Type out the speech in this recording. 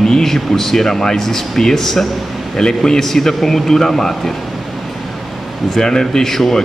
Meninge, por ser a mais espessa, ela é conhecida como dura mater. O Werner deixou